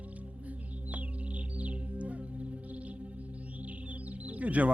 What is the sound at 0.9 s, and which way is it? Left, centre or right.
Music, right.